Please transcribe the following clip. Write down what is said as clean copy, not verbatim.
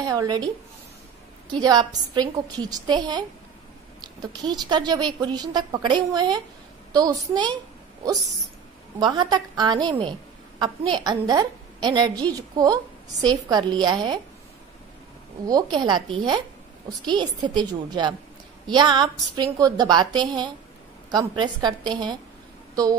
है ऑलरेडी कि जब आप स्प्रिंग को खींचते हैं तो खींचकर जब एक पोजीशन तक पकड़े हुए हैं तो उसने उस वहां तक आने में अपने अंदर एनर्जी को सेव कर लिया है, वो कहलाती है उसकी स्थितिज ऊर्जा। या आप स्प्रिंग को दबाते हैं, कंप्रेस करते हैं तो।